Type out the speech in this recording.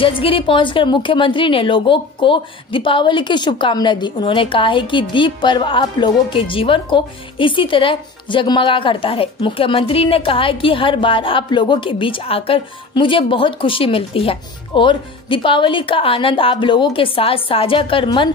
जजगिरी पहुंचकर मुख्यमंत्री ने लोगों को दीपावली की शुभकामनाएं दी। उन्होंने कहा है कि दीप पर्व आप लोगों के जीवन को इसी तरह जगमगा करता रहे। मुख्यमंत्री ने कहा है कि हर बार आप लोगों के बीच आकर मुझे बहुत खुशी मिलती है और दीपावली का आनंद आप लोगों के साथ साझा कर मन।